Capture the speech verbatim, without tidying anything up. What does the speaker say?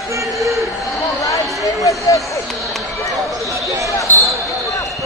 Come on, Ryan, stay with it.